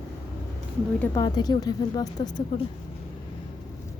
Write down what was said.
দুইটা পা থেকে উঠে ফেলবো আস্তে আস্তে করে।